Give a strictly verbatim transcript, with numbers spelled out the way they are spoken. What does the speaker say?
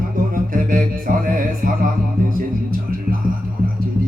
도는 태백산의 산왕 대신 전라도라.